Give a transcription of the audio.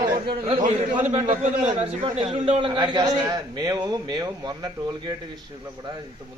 ఇబ్బంది పెట్టకపోతే మేము నర్సీపట్నం ఇల్లు ఉండేవాళ్ళం కాదు కదా. మేము మొన్న టోల్ గేట్ విషయంలో కూడా ఇంత.